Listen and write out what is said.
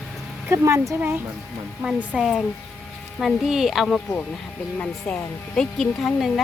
คือมันใช่ไหม มัน มันแซง มันที่เอามาปลูกนะคะ เป็นมันแซง ได้กินครั้งหนึ่งแล้ว